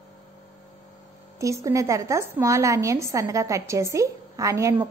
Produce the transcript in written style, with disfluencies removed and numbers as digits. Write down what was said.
తీసుకున్న తర్వాత small onion సన్నగా కట్ చేసి ఆనియన్.